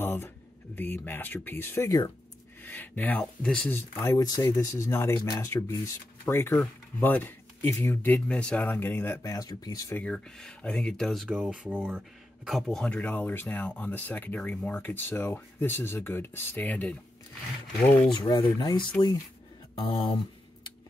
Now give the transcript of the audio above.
Of the Masterpiece figure. Now, I would say this is not a Masterpiece breaker, but if you did miss out on getting that Masterpiece figure, I think it does go for a couple hundred dollars now on the secondary market, so this is a good stand-in. Rolls rather nicely.